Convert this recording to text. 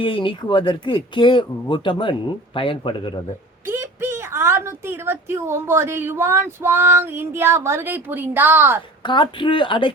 நீக்குவதற்கு K vitamin பயன்படுகிறது. கிபி 629இல் யுவான் சுவாங் இந்தியா வருகை புரிந்தார். காற்று.